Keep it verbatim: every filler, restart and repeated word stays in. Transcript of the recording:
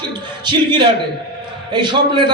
শিল্পীর হাটে। এই সব নেতা।